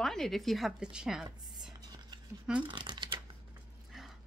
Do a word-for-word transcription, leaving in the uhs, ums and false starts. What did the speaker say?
Find it if you have the chance. Mm-hmm.